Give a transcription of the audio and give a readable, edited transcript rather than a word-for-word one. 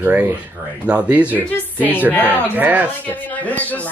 Great. Great. No, these are You're just saying that because fantastic. Like, I mean, I wear